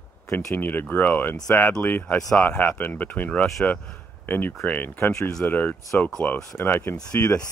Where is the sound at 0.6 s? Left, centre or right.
Left.